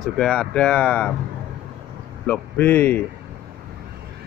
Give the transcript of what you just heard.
Juga ada Blok B.